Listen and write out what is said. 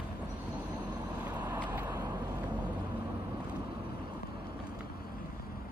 (no speech)